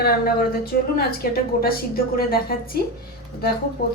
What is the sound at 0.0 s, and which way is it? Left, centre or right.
Speech, left.